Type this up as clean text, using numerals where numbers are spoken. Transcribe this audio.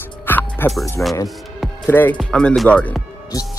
Hot peppers, man. Today, I'm in the garden, just